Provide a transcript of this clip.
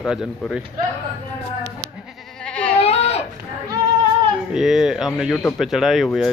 राजनपुरी। ये हमने यूट्यूब पे चढ़ाई हुई है।